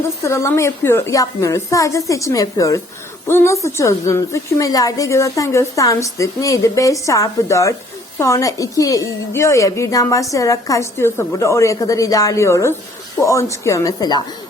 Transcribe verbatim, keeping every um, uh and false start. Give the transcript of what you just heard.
Sıralama yapıyor, yapmıyoruz. Sadece seçim yapıyoruz. Bunu nasıl çözdüğümüzü kümelerde zaten göstermiştik. Neydi? beş çarpı dört. Sonra iki diyor ya, birden başlayarak kaç diyorsa burada oraya kadar ilerliyoruz. Bu on çıkıyor mesela.